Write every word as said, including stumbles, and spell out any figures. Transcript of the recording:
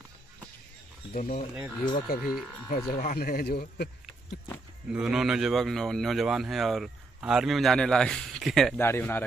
दोनों युवक अभी नौजवान हैं जो दोनों नौजवान नौजवान हैं और आर्मी में जाने लायक के दाढ़ी बना रखे।